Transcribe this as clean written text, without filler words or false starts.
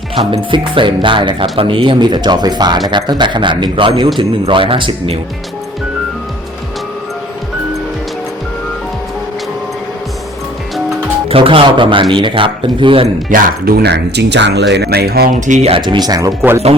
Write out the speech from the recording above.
ทำเป็น fix frame ได้นะครับ ตอนนี้ยังมีแต่จอไฟฟ้านะครับ ตั้งแต่ขนาด 100 นิ้วถึง 150 นิ้ว คร่าวๆประมาณนี้นะครับ เพื่อนๆ อยากดูหนังจริงจังเลยในห้องที่อาจจะมีแสงรบกวนต้อง